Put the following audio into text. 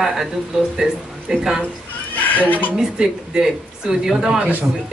I do blood test, there will be mistake there. So the other one.